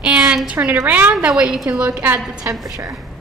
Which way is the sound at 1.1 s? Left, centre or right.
Centre.